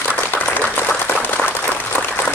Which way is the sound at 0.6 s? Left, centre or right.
Left.